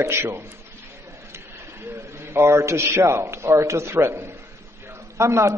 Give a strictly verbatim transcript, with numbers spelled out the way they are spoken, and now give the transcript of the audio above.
Sexual, or to shout, or to threaten. I'm not.